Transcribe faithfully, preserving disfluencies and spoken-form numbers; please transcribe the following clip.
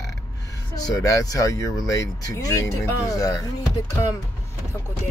So that's how you're related to dream You need to, and desire. um, You need to come to Uncle Dan.